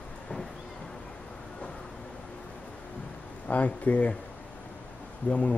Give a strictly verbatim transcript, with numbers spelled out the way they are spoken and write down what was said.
Anche abbiamo.